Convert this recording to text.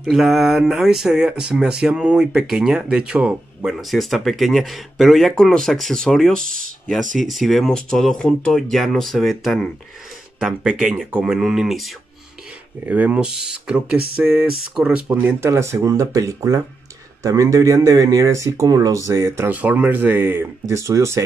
La nave se me hacía muy pequeña, de hecho, bueno, sí está pequeña, pero ya con los accesorios, ya si vemos todo junto, ya no se ve tan pequeña como en un inicio. Vemos, creo que este es correspondiente a la segunda película. También deberían de venir así como los de Transformers de Studio.